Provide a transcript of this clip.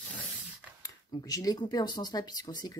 Donc, je l'ai coupé en ce sens-là puisqu'on sait que